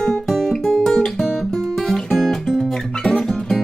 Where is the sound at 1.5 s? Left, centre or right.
Centre.